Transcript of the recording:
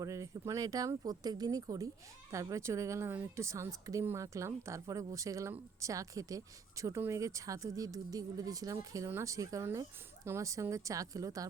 করে রেখে, মানে এটা আমি প্রত্যেক দিনই করি। তারপরে চলে গেলাম, আমি একটু সানস্ক্রিন মাখলাম, তারপরে বসে গেলাম চা খেতে। ছোটো মেয়েকে ছাতু দিয়ে দুধ দিয়ে গুলে দিয়েছিলাম, খেলো না, সেই কারণে আমার সঙ্গে চা খেলো।